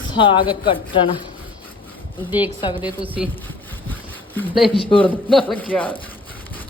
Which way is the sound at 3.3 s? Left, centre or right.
Centre.